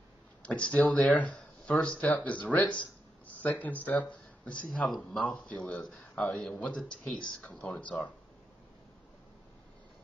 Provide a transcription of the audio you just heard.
It's still there. First step is the rinse. Second step, let's see how the mouthfeel is, what the taste components are.